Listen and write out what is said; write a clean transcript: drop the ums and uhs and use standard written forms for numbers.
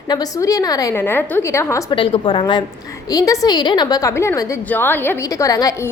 நம்ம சூரியநாராயணனை தூக்கிட்டு ஹாஸ்பிட்டலுக்கு போகிறாங்க. இந்த சைடு நம்ம கபிலன் வந்து ஜாலியாக வீட்டுக்கு வராங்க.